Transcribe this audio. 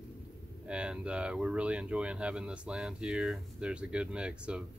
And we're really enjoying having this land here. There's a good mix of